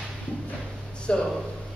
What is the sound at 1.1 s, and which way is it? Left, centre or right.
Speech, left.